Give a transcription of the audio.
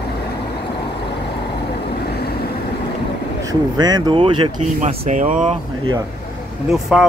Chovendo hoje aqui em Maceió. Aí, ó. Quando eu falo